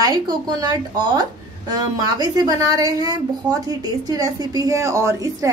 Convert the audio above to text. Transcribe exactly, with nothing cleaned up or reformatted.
Dry coconut और मावे से बना रहे हैं। बहुत ही टेस्टी रेसिपी है और इस।